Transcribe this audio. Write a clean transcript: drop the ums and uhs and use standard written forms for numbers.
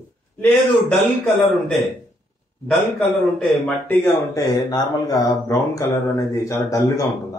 లేదు dull colour ఉంటే, మట్టిగా ఉంటే నార్మల్ గా బ్రౌన్ కలర్ అనేది చాలా డల్ గా ఉంటుంది.